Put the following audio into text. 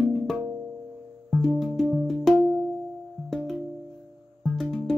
(no speech)